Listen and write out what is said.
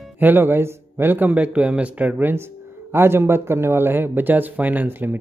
Hello guys, welcome back to MS Trade Brains. आज हम बात करने वाले हैं बजाज फाइनेंस लिमिटेड।